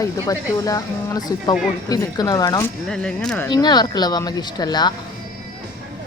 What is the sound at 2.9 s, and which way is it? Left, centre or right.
Speech, centre.